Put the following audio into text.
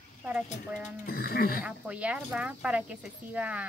Para que puedan apoyar, ¿va? Para que se siga.